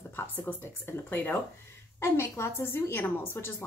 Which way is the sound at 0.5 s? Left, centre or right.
Left.